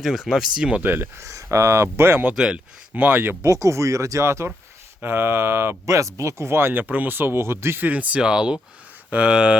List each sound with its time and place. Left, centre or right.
0.0 s speech: centre
0.8 s speech: right
1.2 s speech: right
2.3 s speech: centre
2.9 s speech: right
3.4 s speech: right
5.0 s speech: right
7.8 s speech: right